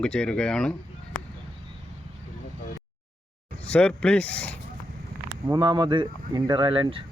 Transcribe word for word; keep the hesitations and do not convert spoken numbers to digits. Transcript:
പങ്കുചേരുകയാണ്. Sir, please. മൂന്നാമത് Inter island.